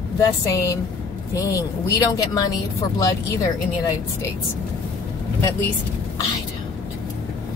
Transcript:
The same thing. We don't get money for blood either in the United States. At least I don't.